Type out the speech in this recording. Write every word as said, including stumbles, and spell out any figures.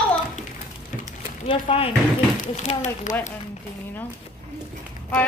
You're fine. It's just, it's not like wet or anything, you know? All right.